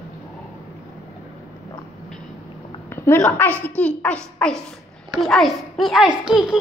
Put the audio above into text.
Minum ais sikit, ais, ais. Ni ais, ni ais, ki.